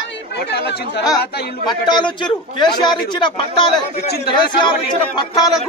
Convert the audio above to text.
పట్టాలు వచ్చిన తర్వాత ఇల్లు పట్టాలు వచ్చారు. కేసీఆర్ ఇచ్చిన పట్టాలే, కేసీఆర్ ఇచ్చిన పట్టాలకు.